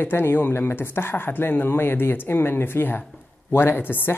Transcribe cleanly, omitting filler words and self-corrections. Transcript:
تاني يوم لما تفتحها هتلاقي ان المية ديت اما ان فيها ورقة السحر.